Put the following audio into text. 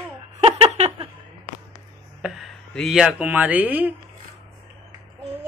Riya Kumari.